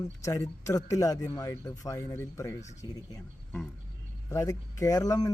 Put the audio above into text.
ചരിത്രത്തിലാദ്യമായിട്ട് ഫൈനലിൽ പ്രവേശിച്ചിരിക്കുകയാണ്. അതായത് കേരളം.